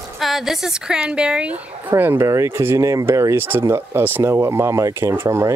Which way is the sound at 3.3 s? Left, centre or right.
Right.